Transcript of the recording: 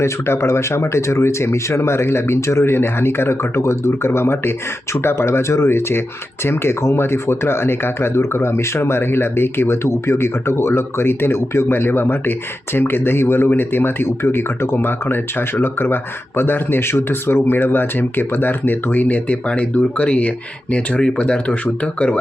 છૂટા પાડવા શા માટે જરૂરી છે? મિશ્રણમાં રહેલા બિનજરૂરી અને હાનિકારક ઘટકો દૂર કરવા માટે છૂટા પાડવા જરૂરી છે. જેમ કે ઘઉંમાંથી ફોતરા અને કાંકરા દૂર કરવા. મિશ્રણમાં રહેલા બે કે વધુ ઉપયોગી ઘટકો અલગ કરી તેને ઉપયોગમાં લેવા માટે, જેમ કે દહીં વલોવીને તેમાંથી ઉપયોગી ઘટકો માખણ અને છાશ અલગ કરવા. પદાર્થને શુદ્ધ સ્વરૂપ મેળવવા, જેમ કે પદાર્થને ધોઈને તે પાણી દૂર કરીને જરૂરી પદાર્થો શુદ્ધ કરવા.